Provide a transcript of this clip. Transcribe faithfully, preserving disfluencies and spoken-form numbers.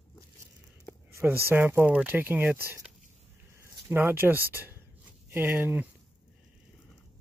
For the sample, we're taking it not just in.